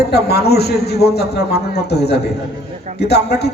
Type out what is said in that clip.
একটা মানুষের জীবনযাত্রার মান উন্নত হয়ে যাবে। কিন্তু আমরা কি